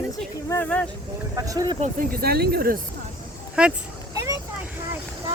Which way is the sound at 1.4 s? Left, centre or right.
Right.